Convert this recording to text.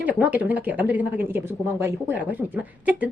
심지어 고맙게 좀 생각해요. 남들이 생각하기엔 이게 무슨 고마운 거야, 이 호구야라고 할 수는 있지만 어쨌든.